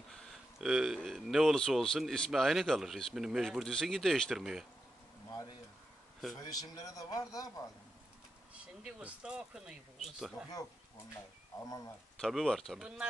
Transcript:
Ne olursa olsun ismi aynı kalır. İsmini mecbur değilsin ki değiştirmeye. Maria. Soy isimleri de var da bazen. Şimdi usta okunuyor bu. Usta. Yok yok, onlar Almanlar. Tabii var tabii. Bunlar.